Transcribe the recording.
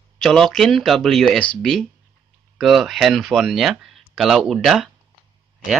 Colokin kabel USB ke handphonenya. Kalau udah ya.